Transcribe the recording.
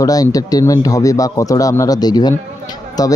কতটা এন্টারটেনমেন্ট হবে বা কতটা আপনারা দেখবেন। তবে।